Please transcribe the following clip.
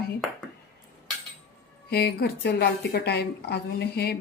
आहे. हे घरचं लाल तिखट आहे. अजून हे.